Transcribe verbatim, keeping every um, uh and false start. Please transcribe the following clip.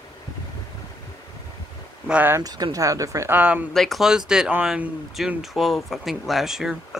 But I'm just gonna title different. Um, they closed it on June twelfth, I think, last year. I